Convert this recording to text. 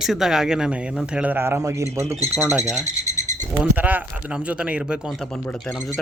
ಇದ್ದಾಗ ಹಾಗೇನೇ ಏನಂತ ಹೇಳಿದ್ರೆ, ಆರಾಮಾಗಿ ಇಲ್ಲಿ ಬಂದು ಕುತ್ಕೊಂಡಾಗ ಒಂಥರ ಅದು ನಮ್ಮ ಜೊತೆನೇ ಇರಬೇಕು ಅಂತ ಬಂದ್ಬಿಡುತ್ತೆ ನಮ್ಮ ಜೊತೆ.